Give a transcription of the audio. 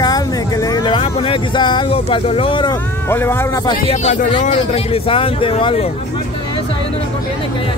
Calme, que le van a poner quizás algo para el dolor o le van a dar una pastilla para el dolor, un tranquilizante o algo. Aparte de eso, a ellos no les conviene que haya